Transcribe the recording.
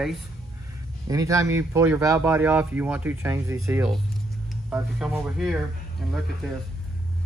Anytime you pull your valve body off, you want to change these seals. If you come over here and look at this,